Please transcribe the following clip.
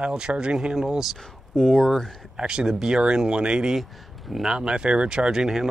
Charging handles, or actually the BRN 180, not my favorite charging handle.